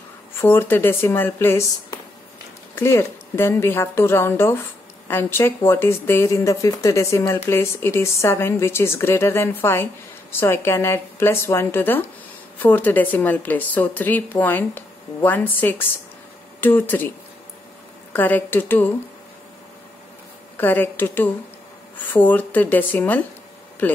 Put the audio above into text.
Fourth decimal place. Clear? Then we have to round off and check what is there in the fifth decimal place. It is 7, which is greater than 5. So I can add plus 1 to the fourth decimal place. So 3.1623. Correct to fourth decimal place.